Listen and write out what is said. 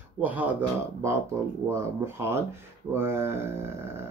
وهذا باطل ومحال.